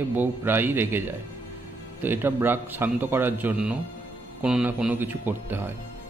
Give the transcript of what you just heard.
বউ প্রায়ই রেগে যায়। তো এটা রাগ শান্ত করার জন্য কোনো না কোনো কিছু করতে হয়।